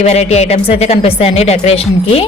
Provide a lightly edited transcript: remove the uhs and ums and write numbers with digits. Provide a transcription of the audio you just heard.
Variety items అయితే కనిపిస్తాయండి decoration కి.